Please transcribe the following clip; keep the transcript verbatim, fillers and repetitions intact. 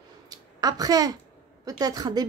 Après, peut-être un début.